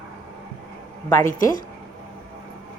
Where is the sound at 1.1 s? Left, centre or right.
Centre.